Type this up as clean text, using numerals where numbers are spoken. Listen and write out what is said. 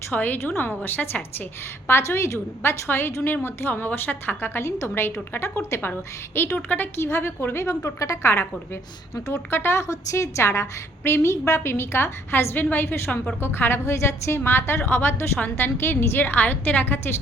6ই June অমাবস্যা ছাড়ছে। 5ই June বা 6ই জুনের মধ্যে অমাবস্যা থাকাকালীন তোমরা এই টোটকাটা করতে পারো। এই টোটকাটা কিভাবে করবে এবং টোটকাটা কারা করবে? টোটকাটা হচ্ছে যারা প্রেমিক বা প্রেমিকা, হাজব্যান্ড ওয়াইফের সম্পর্ক খারাপ হয়ে যাচ্ছে, মা তার অবাধ্য সন্তানকে নিজের আয়ত্তে রাখার চেষ্টা।